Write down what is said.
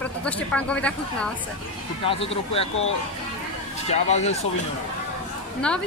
Proto to Štěpánkovi tak chutná se. Chutná to trochu jako šťáva ze Sauvignonu. No.